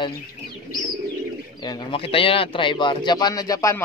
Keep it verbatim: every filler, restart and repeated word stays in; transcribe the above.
Yan, makita nyo na, tri-bar. Japan na Japan.